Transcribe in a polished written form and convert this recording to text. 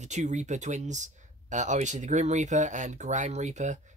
The two Reaper twins, obviously the Grim Reaper and Grime Reaper.